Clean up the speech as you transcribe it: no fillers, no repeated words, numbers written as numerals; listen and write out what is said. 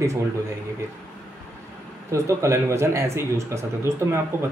Default हो जाएगी फिर। दोस्तों कलर इन्वर्जन ऐसे यूज़ कर सकते हो। दोस्तों मैं आपको